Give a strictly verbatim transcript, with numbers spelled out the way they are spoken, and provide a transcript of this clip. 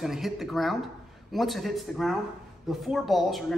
Gonna hit the ground. Once it hits the ground, the four balls are gonna